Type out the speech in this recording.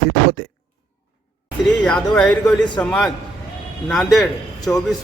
होते. श्री यादव अहिरगवली समाज नांदेड 24.